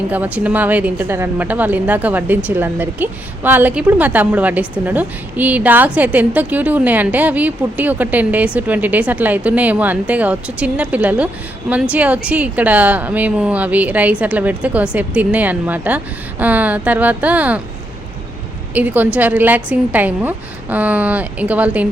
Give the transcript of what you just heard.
ఇంకా మా చిన్న మావయ్య తింటున్నారు అనమాట. వాళ్ళు ఇందాక వడ్డించిల్లు అందరికీ, వాళ్ళకి ఇప్పుడు మా తమ్ముడు వడ్డిస్తున్నాడు. ఈ డాగ్స్ అయితే ఎంత క్యూట్గా ఉన్నాయంటే అవి పుట్టి ఒక 10 డేస్ 20 డేస్ అట్లా అవుతున్నాయేమో అంతే కావచ్చు. చిన్న పిల్లలు మంచిగా వచ్చి ఇక్కడ మేము అవి రైస్ అట్లా పెడితే కొంతసేపు తిన్నాయి అనమాట. తర్వాత ఇది కొంచెం రిలాక్సింగ్ టైము. ఇంకా వాళ్ళు.